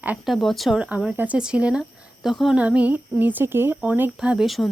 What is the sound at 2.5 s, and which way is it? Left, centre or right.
Speech, centre.